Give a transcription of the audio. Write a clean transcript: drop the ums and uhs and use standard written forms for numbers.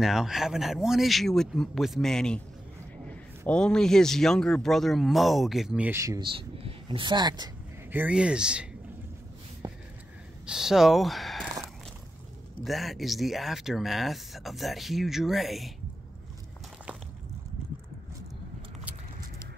Now, haven't had one issue with Manny. Only his younger brother Mo gave me issues. In fact, here he is. So, that is the aftermath of that huge array.